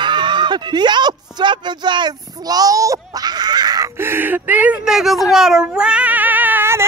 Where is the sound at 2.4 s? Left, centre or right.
Right.